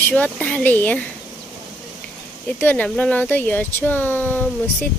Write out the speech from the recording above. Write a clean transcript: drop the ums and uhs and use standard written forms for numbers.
Suab tag li. Wb tuaj nram Nplog no tuaj yuav tshuaj mus xij.